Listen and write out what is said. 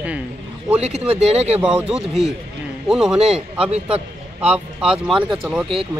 वो लिखित में देने के बावजूद भी उन्होंने अभी तक, आप आज मान कर चलो कि एक।